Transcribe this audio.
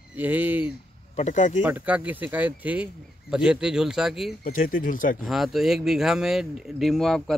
यही पटका की शिकायत थी, पछेती झुलसा की। पछेती झुलसा की। हाँ, तो एक बीघा में डीमो आप कर।